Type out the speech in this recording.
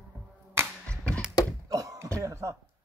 Oh, ja,